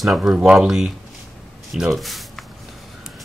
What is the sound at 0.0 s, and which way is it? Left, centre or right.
Speech, centre.